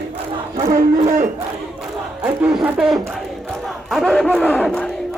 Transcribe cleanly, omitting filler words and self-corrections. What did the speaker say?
সবাই মিলে একই সাথে আবার বলো।